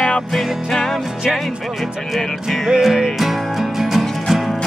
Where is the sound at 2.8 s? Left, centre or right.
Centre.